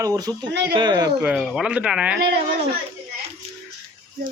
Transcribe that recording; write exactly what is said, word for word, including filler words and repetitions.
ஒரு சுத்து இப்போ வளர்ந்துட்டானே.